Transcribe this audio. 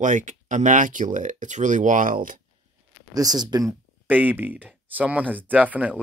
Like, immaculate. It's really wild. This has been babied. Someone has definitely